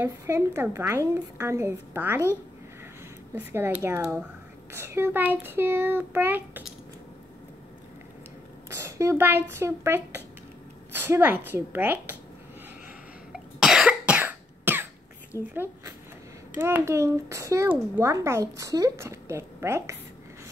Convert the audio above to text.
Give him the vines on his body. I'm just gonna go 2 by 2 brick, 2 by 2 brick, 2 by 2 brick. Excuse me. Then I'm doing 2 1 by 2 Technic bricks.